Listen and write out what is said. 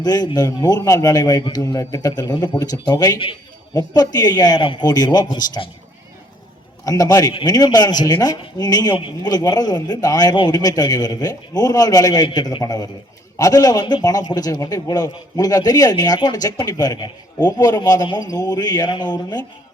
இந்த 100 நாள் வேலை வாய்ப்பு திட்டத்திலிருந்து பிடிச்ச தொகை 35,000 கோடி ரூபாய் பிடிச்சிட்டாங்க. அந்த மாதிரி மினிமம் பேலன்ஸ் இல்லைன்னா நீங்க உங்களுக்கு வர்றது வந்து இந்த 1000 ரூபாய் உரிமை தொகை வருது, 100 நாள் வேலை வாய்ப்பு திட்டத்தை பணம் வருது. அதுல வந்து பணம் பிடிச்சது மட்டும் இவ்வளவு உங்களுக்கு அது தெரியாது. நீங்க அக்கௌண்ட்டை செக் பண்ணி பாருங்க. ஒவ்வொரு மாதமும் 100 200ன்னு.